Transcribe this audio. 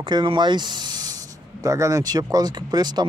Querendo mais dar garantia por causa que o preço tá